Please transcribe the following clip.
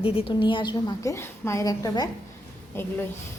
দিদি তো নিয়ে আসবে মাকে, মায়ের একটা ব্যাগ, এগুলোই।